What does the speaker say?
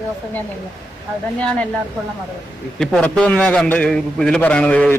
ദിവസം ഞാൻ നിന്നു. അത് തന്നെയാണ് എല്ലാവർക്കും ഉള്ള മറുപടി. ഈ പുറത്ത് വന്ന കണ്ട് ഇതിൽ പറയണത്.